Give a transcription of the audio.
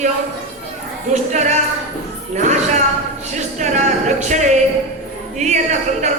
ದುಷ್ಟರ ನಾಶ, ಶಿಷ್ಟರ ರಕ್ಷಣೆ, ಈ ಎಲ್ಲ ಸಂದರ್ಭ.